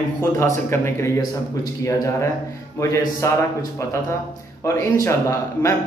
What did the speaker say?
खुद हासिल करने के लिए ये सब कुछ किया जा रहा है। मुझे सारा कुछ पता था और इंशाल्लाह मैं।